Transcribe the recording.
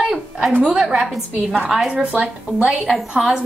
I move at rapid speed. My eyes reflect light. I pause.